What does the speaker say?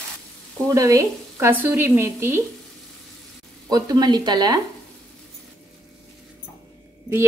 கூடவே கசூரி மேத்தி, கொத்தமல்லி தழை, இது.